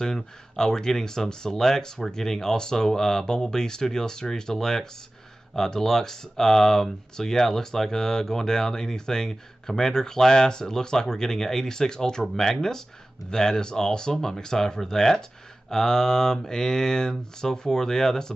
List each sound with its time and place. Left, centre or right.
0.0 s speech: centre